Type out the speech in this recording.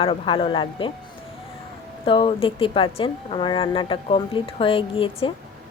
আরও ভালো লাগবে। তো দেখতেই পাচ্ছেন আমার রান্নাটা কমপ্লিট হয়ে গিয়েছে।